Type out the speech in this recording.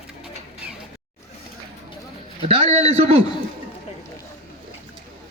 ದಾಳಿಯಲ್ಲಿ ಸುಬ್ಬು.